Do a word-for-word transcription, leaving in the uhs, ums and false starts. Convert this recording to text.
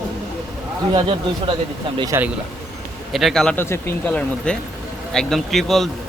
দুই হাজার দুইশো টাকা দিচ্ছি আমরা এই শাড়িগুলো। এটার কালারটা হচ্ছে পিঙ্ক কালারের মধ্যে, একদম ট্রিপল।